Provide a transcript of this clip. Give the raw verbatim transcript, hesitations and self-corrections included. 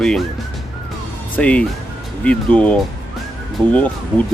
Україні. Цей відеоблог буде.